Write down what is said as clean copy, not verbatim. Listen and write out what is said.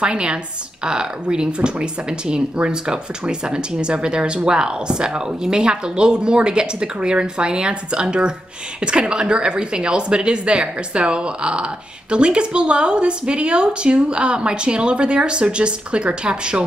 Finance reading for 2017, RuneScope for 2017 is over there as well. So you may have to load more to get to the career in finance. It's kind of under everything else, but it is there. So the link is below this video to my channel over there. So just click or tap show